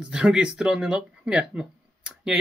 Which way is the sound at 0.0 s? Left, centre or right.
Centre.